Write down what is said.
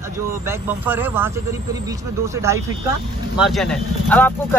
जो back bumper है वहाँ से करीब करीब बीच में 2 से 2.5 फीट का मार्जिन है। अब आपको।